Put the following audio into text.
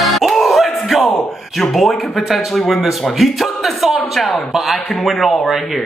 Oh, let's go! Your boy could potentially win this one. He took the song challenge, but I can win it all right here.